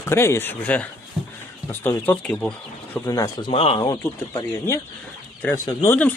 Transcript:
Криєш вже на 100%, бо щоб не несли. А, вон тут тепер є. Ні. Треба все. Ну, одним.